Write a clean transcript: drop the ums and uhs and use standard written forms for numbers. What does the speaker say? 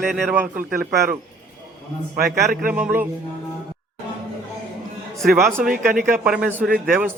నిర్వాహకులు తెలిపారు. పై కార్యక్రమంలో శ్రీ వాసవి కన్యకా పరమేశ్వరి దేవస్థానం.